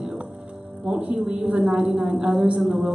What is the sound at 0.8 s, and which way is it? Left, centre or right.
A woman's voice, centre.